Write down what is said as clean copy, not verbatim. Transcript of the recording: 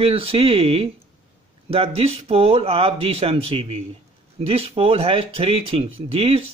We'll see that this pole of this MCB, this pole has three things. These